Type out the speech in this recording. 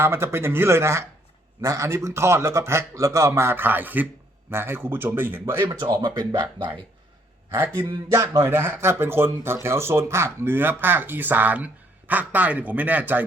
มันจะเป็นอย่างนี้เลยนะฮะ นะอันนี้เพิ่งทอดแล้วก็แพ็คแล้วก็มาถ่ายคลิปนะให้คุณผู้ชมได้เห็นว่าเอ๊ะมันจะออกมาเป็นแบบไหน หากินยากหน่อยนะฮะถ้าเป็นคนแถวแถวโซนภาคเหนือภาคอีสาน ภาคใต้เนี่ยผมไม่แน่ใจ